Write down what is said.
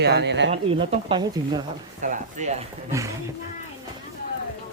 ก่อนอื่นเราต้องไปให้ถึงนะครับ สละเสื้อ